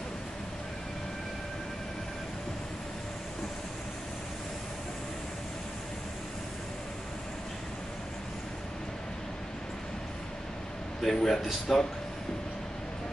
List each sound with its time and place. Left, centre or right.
11.0 s a man's voice: centre